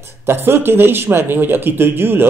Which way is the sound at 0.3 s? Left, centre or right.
Right.